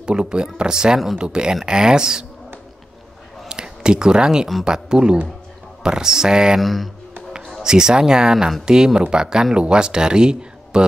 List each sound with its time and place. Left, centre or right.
0.0 s speech: centre
3.4 s a sound: centre
4.6 s speech: centre
6.6 s speech: centre
7.6 s speech: centre